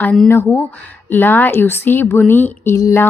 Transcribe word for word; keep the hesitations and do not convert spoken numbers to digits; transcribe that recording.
அன்னஹு லா யுஸீபுனி இல்லா.